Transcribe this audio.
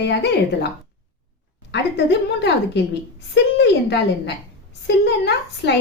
எழுதலாம். அடுத்தது மூன்றாவது கேள்வி, சில்லு என்றால் என்ன? சில்லுன்னா ஸ்லைட்.